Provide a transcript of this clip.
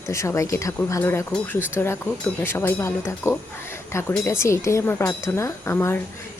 তো সবাইকে ঠাকুর ভালো রাখুক, সুস্থ রাখুক, তোমরা সবাই ভালো থাকো। ঠাকুরের কাছে এটাই আমার প্রার্থনা। আমার।